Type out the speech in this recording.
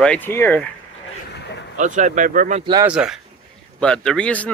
Right here, outside by Vermont Plaza. But the reason